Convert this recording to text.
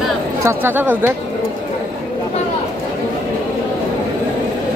চাচার কাছে দেখ।